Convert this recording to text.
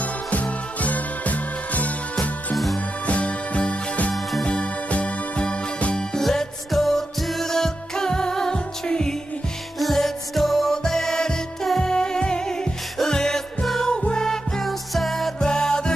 Let's go to the country. Let's go there today. There's nowhere else I'd rather.